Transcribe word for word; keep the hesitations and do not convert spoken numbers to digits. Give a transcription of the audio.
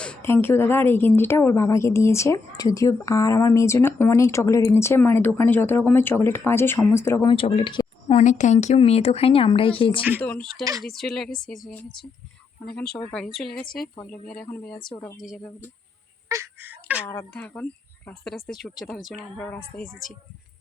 Thank you দাদা। আর এই গেঞ্জিটা ওর বাবাকে দিয়েছে যদিও। আর আমার মেয়ের জন্য অনেক চকলেট এনেছে, মানে দোকানে যত রকমের চকলেট পাওয়া যায় সমস্ত রকমের চকলেট খেয়ে অনেক thank you. মেয়ে তো খায়নি, আমরাই খেয়েছি। তো অনুষ্ঠান রিচুয়াল আগে শেষ হয়ে গেছে, অনেকক্ষণ সবাই বাড়ি চলে গেছে। পল্লবী আর এখন বেরাচ্ছে, ওরা বাড়ি যাবে বলে। আর আরাধ্যা এখন রাস্তায় রাস্তায় ছুটছে, তার জন্য আমরাও রাস্তায় এসেছি।